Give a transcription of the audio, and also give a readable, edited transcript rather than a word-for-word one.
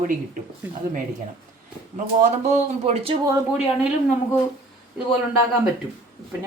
പൊടി കിട്ടും, അത് മേടിക്കണം. നമ്മൾ ഗോതമ്പ് പൊടിച്ച ഗോതമ്പ് പൊടിയാണെങ്കിലും നമുക്ക് ഇതുപോലെ ഉണ്ടാക്കാൻ പറ്റും. പിന്നെ.